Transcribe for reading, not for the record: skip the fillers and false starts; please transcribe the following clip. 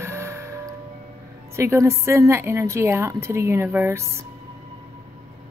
So you're going to send that energy out into the universe.